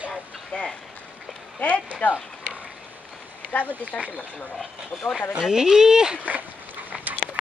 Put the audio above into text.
って、ガブってしたってもそのまま。お顔食べちゃって。